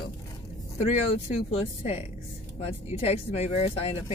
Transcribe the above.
302 plus tax. Your taxes may vary, so I end up paying.